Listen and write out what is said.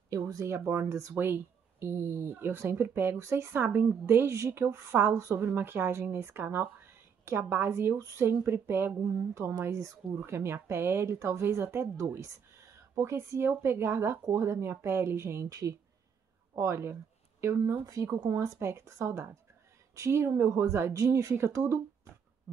Eu usei a Born This Way e eu sempre pego, vocês sabem, desde que eu falo sobre maquiagem nesse canal, que a base eu sempre pego um tom mais escuro que a minha pele, talvez até dois. Porque se eu pegar da cor da minha pele, gente, olha, eu não fico com um aspecto saudável. Tiro o meu rosadinho e fica tudo.